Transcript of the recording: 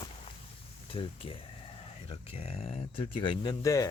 들깨, 이렇게 들깨가 있는데.